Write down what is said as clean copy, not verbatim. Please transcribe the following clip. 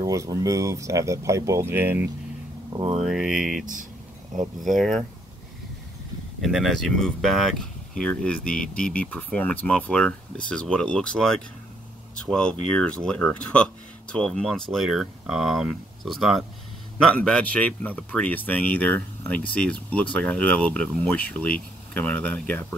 Was removed. I have that pipe welded in right up there. And then as you move back, here is the DBPerformance muffler. This is what it looks like 12 years later, 12 months later. So it's not in bad shape, not the prettiest thing either. You can see it looks like I do have a little bit of a moisture leak coming out of that gap.